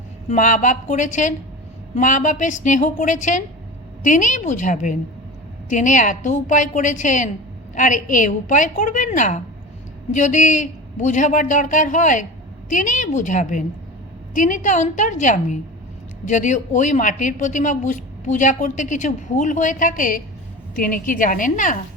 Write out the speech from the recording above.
মা বাপ করেছেন, মা বাপের স্নেহ করেছেন, তিনিই বুঝাবেন। তিনি এত উপায় করেছেন, আর এ উপায় করবেন না? যদি বুঝাবার দরকার হয় তিনিই বুঝাবেন। তিনি তো অন্তর্যামী। যদি ওই মাটির প্রতিমা পূজা করতে কিছু ভুল হয়ে থাকে, তিনি কি জানেন না?